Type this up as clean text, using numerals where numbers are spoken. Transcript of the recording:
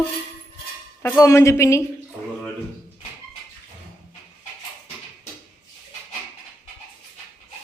పక్క మంజు పిన్ని.